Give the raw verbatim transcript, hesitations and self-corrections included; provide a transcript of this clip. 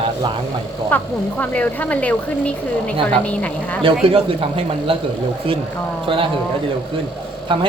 ล้างใหม่ก่อน ปรับหมุนความเร็วถ้ามันเร็วขึ้นนี่คือในกรณีไหนคะ เร็วขึ้นก็คือทำให้มันระเหยเร็วขึ้น อ๋อ ช่วยระเหยได้เร็วขึ้นทำให้